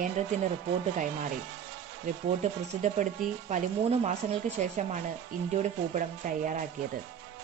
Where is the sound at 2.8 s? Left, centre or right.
Right.